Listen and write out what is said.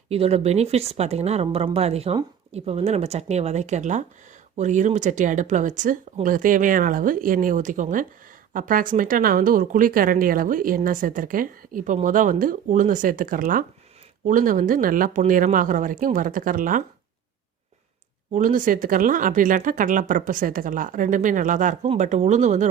இதோட பெனிஃபிட்ஸ் பார்த்திங்கன்னா ரொம்ப ரொம்ப அதிகம். இப்போ வந்து நம்ம சட்னியை வதக்கிடலாம். ஒரு இரும்பு சட்டி அடுப்பில் வச்சு உங்களுக்கு தேவையான அளவு எண்ணெயை ஊற்றிக்கோங்க. அப்ராக்சிமேட்டாக நான் வந்து ஒரு குழிக்கரண்டி அளவு எண்ணெய் சேர்த்துருக்கேன். இப்போ மொதல் வந்து உளுந்தை சேர்த்துக்கிறலாம். உளுந்தை வந்து நல்லா பொன்னிறமாகிற வரைக்கும் வறுத்துக்கரலாம். உளுந்து சேர்த்துக்கிறலாம், அப்படி இல்லாட்டா கடலைப்பருப்பு சேர்த்துக்கலாம். ரெண்டுமே நல்லா தான் இருக்கும். பட் உளுந்து வந்து